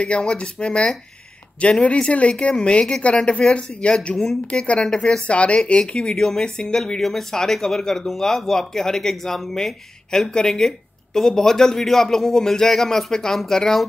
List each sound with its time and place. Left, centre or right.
0.0 s speech: centre
6.1 s speech: centre
6.8 s speech: centre